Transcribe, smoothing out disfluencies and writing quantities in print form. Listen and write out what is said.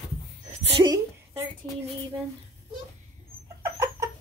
See? 13 even.